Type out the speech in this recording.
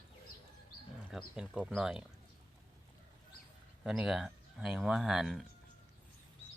ครับเป็นกบหน่อย ตอนนี้ก็ให้หัวอาหาร